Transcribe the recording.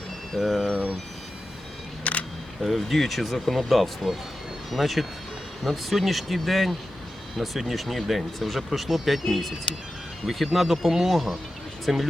В діюче законодавство. Значить, на сьогоднішній день, це вже пройшло 5 місяців. Вихідна допомога цим